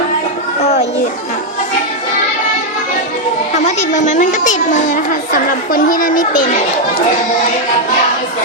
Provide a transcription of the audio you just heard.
ก็ยืดอ่ะ ถามว่าติดมือไหมมันก็ติดมือนะคะสำหรับคนที่เล่นไม่เป็นอ่ะ